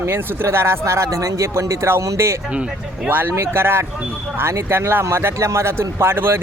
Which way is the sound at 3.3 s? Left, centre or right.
Right.